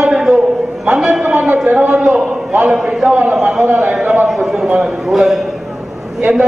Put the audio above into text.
మొన్నటి మొన్న జనవరిలో వాళ్ళ బిడ్డ వాళ్ళ మనవరాలు హైదరాబాద్కి వచ్చారు మనల్ని చూడని.